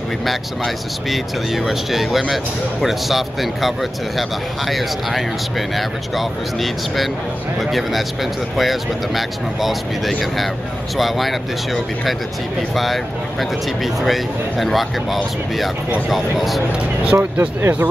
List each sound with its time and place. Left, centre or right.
0.2 s speech: centre
16.7 s speech: right
17.2 s speech: right